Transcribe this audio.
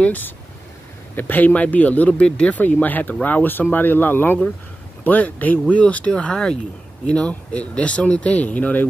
The pay might be a little bit different. You might have to ride with somebody a lot longer, but they will still hire you. You know, that's the only thing. You know, they